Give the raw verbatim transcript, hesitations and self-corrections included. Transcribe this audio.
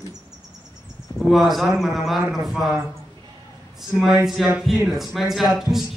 Koa zany manamarina fa tsy maintsy ampiana, tsy maintsy atosika.